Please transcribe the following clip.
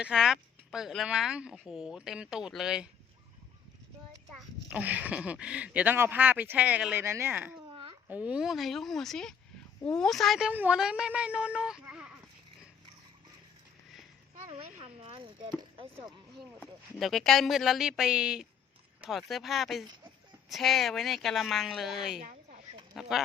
ครับ เปิดแล้วมั้ง โอ้โห เต็มตูดเลย โอ้โหเดี๋ยวต้องเอาผ้าไปแช่กันเลยนะเนี่ย โอ้ไหนดูหัวสิโอ้ทรายเต็มหัวเลยไม่ไม่ no no ถ้าหนูไม่ทำแล้วหนูจะผสมให้หมดเลย เดี๋ยวใกล้ๆมืดแล้วรีบไปถอดเสื้อผ้าไปแช่ไว้ในกะละมังเลย น้ำสระผม แล้วก็